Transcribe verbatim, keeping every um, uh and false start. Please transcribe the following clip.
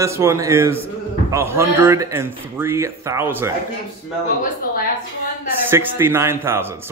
This one is a hundred and three thousand. I keep smelling. What was the last one? That sixty-nine thousand.